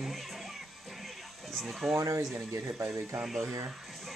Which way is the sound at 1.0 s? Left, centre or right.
Centre.